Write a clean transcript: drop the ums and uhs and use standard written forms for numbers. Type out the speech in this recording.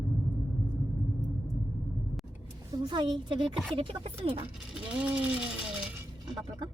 무사히 제 밀크티를 픽업했습니다. 예. 한번 맛볼까?